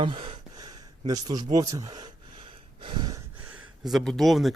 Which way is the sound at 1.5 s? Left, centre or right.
Centre.